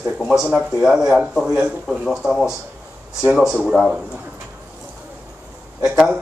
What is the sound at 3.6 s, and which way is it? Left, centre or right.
Speech, centre.